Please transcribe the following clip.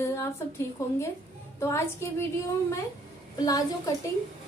आप सब ठीक होंगे। तो आज के वीडियो में प्लाजो कटिंग।